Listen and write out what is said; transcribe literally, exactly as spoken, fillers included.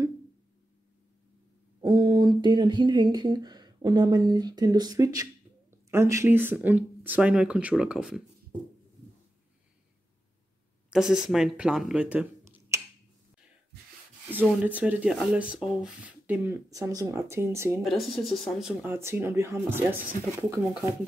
Und den dann hinhängen und dann meine Nintendo Switch anschließen und zwei neue Controller kaufen. Das ist mein Plan, Leute. So, und jetzt werdet ihr alles auf dem Samsung A zehn sehen. Das ist jetzt das Samsung A zehn und wir haben als erstes ein paar Pokémon-Karten.